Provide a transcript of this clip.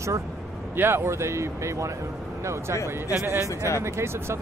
Sure. Yeah, or they may want to. No, exactly. Yeah, and in the case of Southern